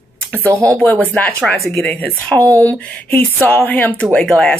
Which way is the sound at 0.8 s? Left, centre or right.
Left.